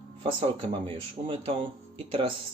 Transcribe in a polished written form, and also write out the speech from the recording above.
Fasolkę mamy już umytą i teraz.